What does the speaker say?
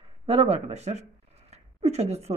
Merhaba arkadaşlar. 3 adet soru.